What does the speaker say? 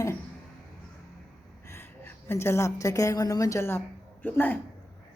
มันจะหลับจะแกล้งมันแล้วมันจะหลับจุ๊บหน่อย